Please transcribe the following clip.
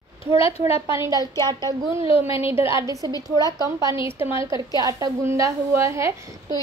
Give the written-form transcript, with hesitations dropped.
थोड़ा थोड़ा पानी डाल के आटा गूंद लो। मैंने इधर आधे से भी थोड़ा कम पानी इस्तेमाल करके आटा गूंदा हुआ है। तो।